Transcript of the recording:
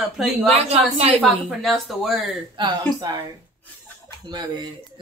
Play you. I'm trying to see if I can pronounce the word. Oh, I'm sorry. My bad.